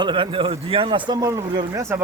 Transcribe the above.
Ben de dünyanın aslan balını vuruyorum ya. Sen.